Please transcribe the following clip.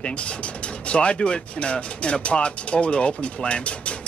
So I do it in a pot over the open flame.